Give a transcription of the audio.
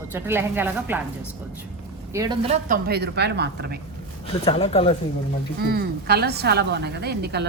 అంటే లెహంగాలాగా ప్లాన్ చేసుకోవచ్చు. 795 రూపాయలు మాత్రమే. ఇట్లా చాలా కలర్స్ ఇవ్వండి మంచి. కలర్స్ చాలా బాగున్నాయి కదా, ఎన్ని కలర్స్.